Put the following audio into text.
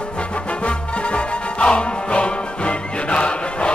Anton, toen je naar het